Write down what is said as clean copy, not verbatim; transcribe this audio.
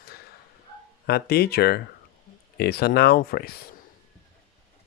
A teacher is a noun phrase.